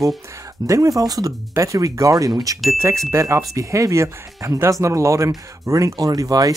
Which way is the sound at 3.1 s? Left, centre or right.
Right.